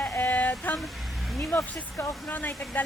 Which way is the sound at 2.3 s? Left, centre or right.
Left.